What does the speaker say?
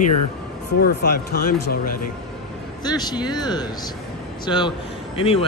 Here 4 or 5 times already. There she is. So anyway.